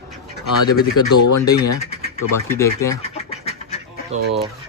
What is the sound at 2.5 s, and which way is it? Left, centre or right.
Speech, centre.